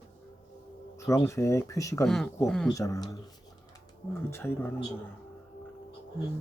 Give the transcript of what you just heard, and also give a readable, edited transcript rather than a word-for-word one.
주황색 표시가 있고 없고잖아. 그 차이로 하는 거야.